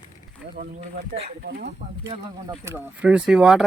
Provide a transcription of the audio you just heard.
Friends, ఈ water.